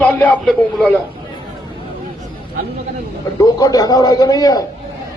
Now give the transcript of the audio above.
चालले आपले बोंबलाला. डोकं ध्यानावर राहायचं नाहीये.